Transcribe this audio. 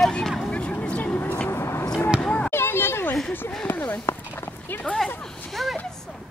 Your turn is done. You better go. Go right Another one. Go shoot another one. Go ahead. Throw it.